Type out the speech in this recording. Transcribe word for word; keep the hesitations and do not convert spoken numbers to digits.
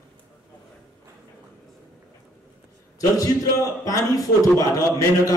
चलचित्र पानी फोटोबाट मेनका।